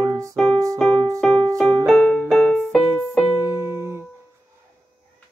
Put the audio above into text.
Sol, sol, sol, sol, la, la, si, si.